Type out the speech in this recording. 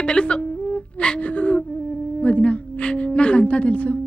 తెలుసు. వదినా, నాకంతా తెలుసు.